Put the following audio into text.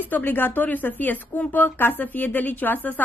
Este obligatoriu să fie scumpă ca să fie delicioasă sau